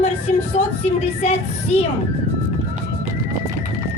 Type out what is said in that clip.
Номер 777.